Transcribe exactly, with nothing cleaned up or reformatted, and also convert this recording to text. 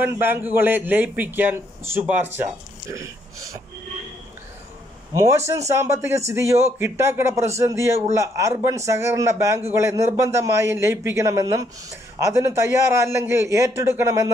ബാങ്കുകളെ ലയിപ്പിക്കാൻ ശുപാർശ. മോശം സാമ്പത്തിക സ്ഥിതിയോ കിട്ടാക്കട പ്രതിസന്ധിയോ ഉള്ള അർബൻ സഹകരണ ബാങ്കുകളെ നിർബന്ധമായും ലയിപ്പിക്കണമെന്നും അതിന് തയ്യാറല്ലെങ്കിൽ ഏറ്റെടുക്കണമെന്നും.